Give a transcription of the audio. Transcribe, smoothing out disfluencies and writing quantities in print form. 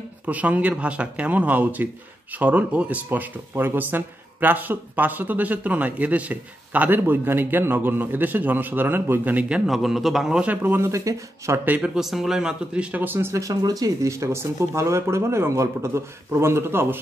প্রসঙ্গের ভাষা কেমন হওয়া উচিত? সরল ও স্পষ্ট। পরে কোশ্চেন, পাশ্চাত্য দেশের তুলনায় এদেশে কাদের বৈজ্ঞানিক জ্ঞান নগণ্য? এদেশে জনসাধারণের বৈজ্ঞানিক জ্ঞান নগণ্য। তো বাংলা ভাষায় প্রবন্ধ থেকে শর্ট টাইপের কোশ্চেনগুলো আমি মাত্র 30টা কোশ্চেন সিলেকশন করেছি। এই 30টা কোশ্চেন খুব ভালোভাবে পড়ে বলো এবং গল্পটা তো প্রবন্ধটা তো অবশ্যই।